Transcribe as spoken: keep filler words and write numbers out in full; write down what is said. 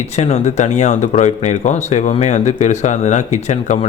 Kitchen வந்து தனியாக வந்து ப்ரொவைட் பண்ணியிருக்கோம். ஸோ எப்போவுமே வந்து பெருசாக இருந்ததுன்னா கிச்சன் கம்.